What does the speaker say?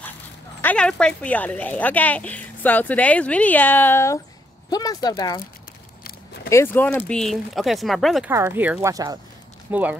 I got a prank for y'all today, okay? So today's video, put my stuff down. It's gonna be, okay, so my brother car here, watch out. Move over.